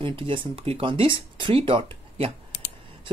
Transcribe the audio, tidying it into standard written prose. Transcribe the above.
You need to just click on this three dot. Yeah. So